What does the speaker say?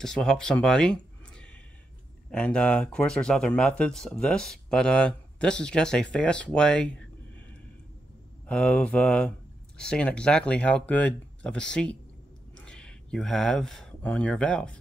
This will help somebody. And of course there's other methods of this, but this is just a fast way of seeing exactly how good of a seat you have on your valve.